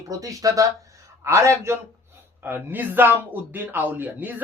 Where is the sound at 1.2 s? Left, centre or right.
Right.